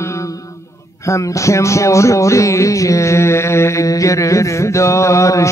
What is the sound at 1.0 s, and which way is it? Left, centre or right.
Speech, left.